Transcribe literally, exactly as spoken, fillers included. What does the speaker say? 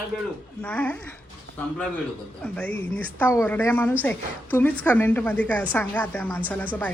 बेडूक. नाही. संपला बेडूक आता. बाई, निस्ता ओरड्या माणूस आहे. तुम्हीच कमेंटमध्ये काय सांगा त्या माणसाला असं. बाय.